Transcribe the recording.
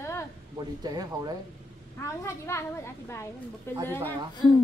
ບໍ່ດີໃຈໃຫ້ເຮົາເດ້. ເຮົາອະທິບາຍໃຫ້ເພິ່ນອະທິບາຍ ມັນບໍ່ເປັນເລີຍນະ.